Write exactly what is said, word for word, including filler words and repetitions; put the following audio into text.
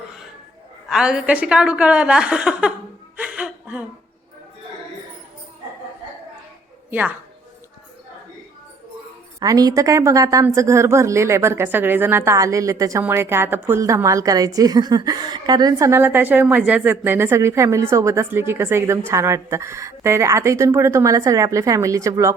अगं कशी काढू कळना. या. आणि इथं काय बघा, आता आमचं घर भरलेलं आहे बरं का. सगळेजण आता आलेले, त्याच्यामुळे काय आता फुल धमाल करायची, कारण सणाला त्याशिवाय मजाच येत नाही ना. सगळी फॅमिली सोबत असली की कसं एकदम छान वाटतं. तर आता इथून पुढे तुम्हाला सगळे आपले फॅमिलीचे ब्लॉग.